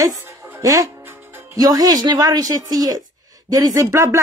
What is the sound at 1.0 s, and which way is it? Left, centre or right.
Music, right.